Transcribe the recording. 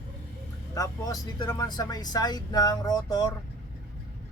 Tapos dito naman sa may side ng rotor,